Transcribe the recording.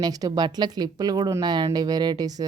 Next బట్టల క్లిప్పులు కూడా ఉన్నాయండి వెరైటీస్.